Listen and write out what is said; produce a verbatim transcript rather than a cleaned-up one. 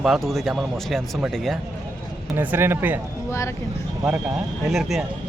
ಭಾಳ ತಗೋದೈತಿ ಆಮೇಲೆ ಮೋಸ್ಟ್ಲಿ ಅನ್ಸೋ ಮಟ್ಟಿಗೆ. ನಿನ್ನ ಹೆಸರೇನಪ್ಪ? ಮುಬಾರಕ. ಮುಬಾರಕ. ಎಲ್ಲಿರ್ತೀಯ?